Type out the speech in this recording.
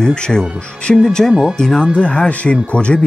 Büyük şey olur. Şimdi Cemo inandığı her şeyin koca bir